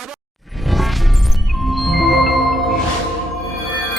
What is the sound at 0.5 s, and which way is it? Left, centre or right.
Music, centre.